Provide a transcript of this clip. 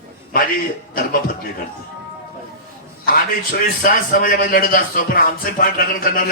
माझी धर्मपत्नी करते. आम्ही 24 तास समाजामध्ये लढत असतो, पण आमचे पाठराखण करणारे.